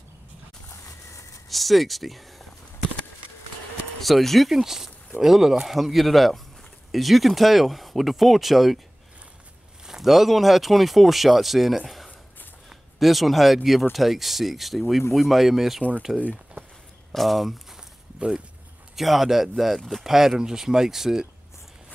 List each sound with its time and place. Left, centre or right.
0.8 s a sound: left
1.5 s speech: centre
4.0 s speech: centre
9.8 s speech: centre
16.6 s a sound: right
17.1 s speech: centre
18.9 s speech: centre